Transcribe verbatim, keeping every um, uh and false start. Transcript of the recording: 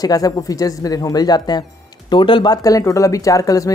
अच्छे खासे आपको फीचर्स इसमें देखने को मिल जाते हैं। टोटल बात कर लें, टोटल अभी चार कलर्स में।